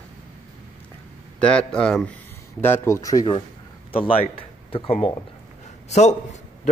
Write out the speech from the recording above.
That will trigger the light to come on. So.